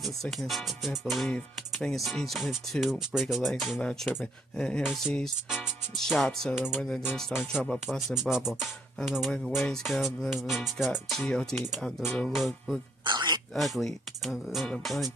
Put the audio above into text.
The sickness, I can't believe. Fingers each with two, break a legs and not tripping. And here sees shops so the window then start trouble, bust and bubble. I know where ways go, got G-O-D out the look ugly. The